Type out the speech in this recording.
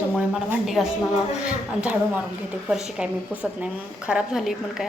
त्यामुळे मला भांडी घासणं आणि झाडू मारून घेते. फरशी काय मी पुसत नाही, खराब झाली पण काय.